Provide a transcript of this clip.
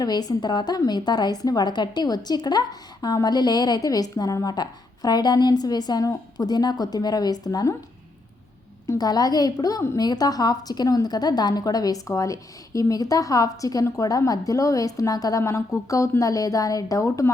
వేసిన తర్వాత మిగతా రైస్ని వడకట్టి వచ్చి ఇక్కడ మళ్ళీ లేయర్ అయితే వేస్తున్నాను అనమాట. ఫ్రైడ్ ఆనియన్స్ వేసాను, పుదీనా కొత్తిమీర వేస్తున్నాను. ఇంకా అలాగే ఇప్పుడు మిగతా హాఫ్ చికెన్ ఉంది కదా, దాన్ని కూడా వేసుకోవాలి. ఈ మిగతా హాఫ్ చికెన్ కూడా మధ్యలో వేస్తున్నాం కదా, మనం కుక్ అవుతుందా లేదా అనే డౌట్.